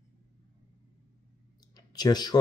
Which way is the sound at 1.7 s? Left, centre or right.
Centre.